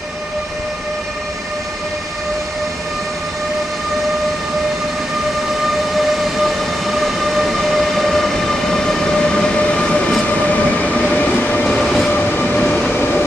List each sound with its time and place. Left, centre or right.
5.9 s train: centre
11.6 s train: centre
12.9 s train: left